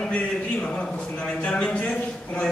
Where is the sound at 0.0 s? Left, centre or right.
Centre.